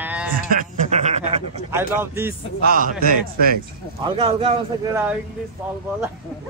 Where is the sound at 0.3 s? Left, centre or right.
Right.